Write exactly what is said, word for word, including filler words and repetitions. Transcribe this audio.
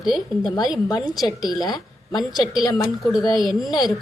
இந்த மாதிரி மண் சட்டியில் மண் சட்டியில் மண் குடுவை என்ன இருக்கோ.